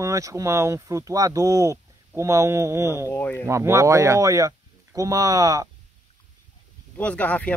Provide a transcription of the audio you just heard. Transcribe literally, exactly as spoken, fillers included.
Como um flutuador, como um, um, uma boia, uma, uma boia, boia, como uma... Duas garrafinhas.